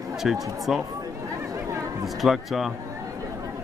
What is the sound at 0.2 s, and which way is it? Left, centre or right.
Speech, centre.